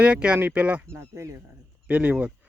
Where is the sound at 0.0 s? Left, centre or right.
Centre.